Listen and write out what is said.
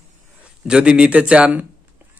যদি নিতে চান।